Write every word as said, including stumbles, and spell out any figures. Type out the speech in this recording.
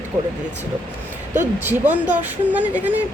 করে দিয়েছিল। তো জীবন দর্শন মানে যেখানে।